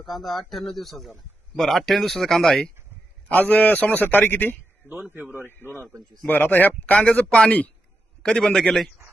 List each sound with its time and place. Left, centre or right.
0.0 s a man's voice: centre
3.2 s a man's voice: left
5.2 s speech: right
6.2 s a man's voice: left; by 8.9 s centre